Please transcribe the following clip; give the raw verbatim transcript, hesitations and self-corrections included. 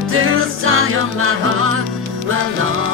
To the song of my heart.